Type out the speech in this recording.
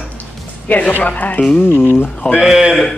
You gotta go for my pie. Ooh, hold on. Then.